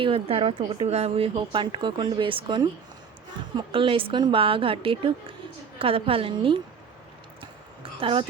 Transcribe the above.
తర్వాత ఒకటిగా అంటుకోకుండా వేసుకొని ముక్కలు వేసుకొని బాగా అటు ఇటు కదపాలండి. తర్వాత.